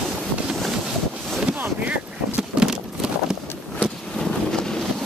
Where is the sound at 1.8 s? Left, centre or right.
Right.